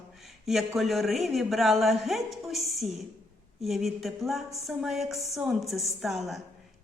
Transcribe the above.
Я кольори вібрала геть усі. Я від тепла сама як сонце стала.